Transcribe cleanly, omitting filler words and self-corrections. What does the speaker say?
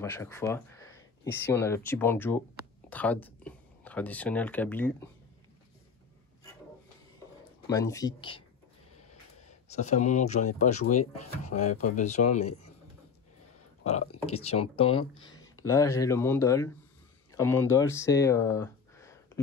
À chaque fois. Ici, on a le petit banjo traditionnel kabyle. Magnifique. Ça fait un moment que j'en ai pas joué. J'en avais pas besoin, mais voilà, question de temps. Là, j'ai le mandol. Un mandol, c'est